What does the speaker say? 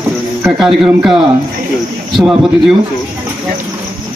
कार्यक्रमका सभापतिज्यू।